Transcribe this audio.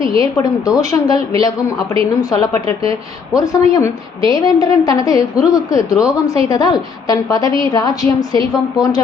ஏற்படும் தோஷங்கள் விலகும் அப்படின்னும் சொல்லப்பட்டிருக்கு. ஒரு சமயம் தேவேந்திரன் தனது குருவுக்கு துரோகம் செய்ததால் தன் பதவி, ராஜ்யம், செல்வம் போன்ற